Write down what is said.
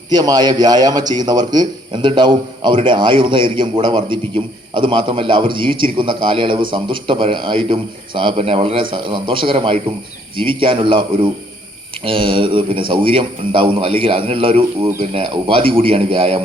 കൃത്യമായ വ്യായാമം ചെയ്യുന്നവർക്ക് എന്തുണ്ടാവും? അവരുടെ ആയുർദൈർഘ്യം കൂടെ വർദ്ധിപ്പിക്കും. അതുമാത്രമല്ല, അവർ ജീവിച്ചിരിക്കുന്ന കാലയളവ് സന്തുഷ്ടമായിട്ടും പിന്നെ വളരെ സന്തോഷകരമായിട്ടും ജീവിക്കാനുള്ള ഒരു പിന്നെ സൗകര്യം ഉണ്ടാവുന്നു. അല്ലെങ്കിൽ അതിനുള്ളൊരു പിന്നെ ഉപാധി കൂടിയാണ് വ്യായാമം.